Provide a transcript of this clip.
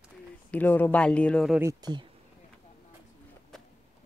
I loro balli, i loro riti.